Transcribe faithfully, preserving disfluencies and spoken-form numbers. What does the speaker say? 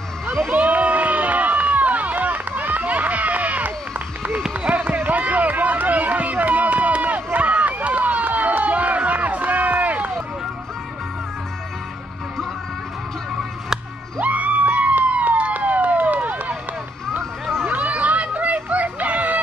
Good ball! Yes! One throw, one throw, one throw, no throw, no throw. Good job, Ashley! You're on three percent!